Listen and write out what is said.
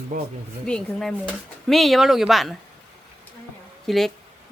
บ่ วิ่งเครื่องในหมู มีอยู่บ่ลูกอยู่บ้านน่ะ ขี้เหล็ก